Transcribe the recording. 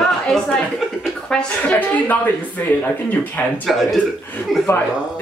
It's like question. Actually, now that you say it, I think you can do it. Yeah, I did it. But